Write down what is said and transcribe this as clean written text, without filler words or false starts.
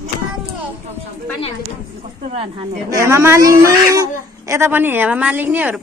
हेमा मालिनी, यता पनि हेमा मालिनीहरू।